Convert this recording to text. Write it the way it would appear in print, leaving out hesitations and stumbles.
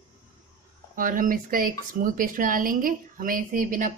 और हम इसका एक स्मूथ पेस्ट बना लेंगे। हमें इसे बिना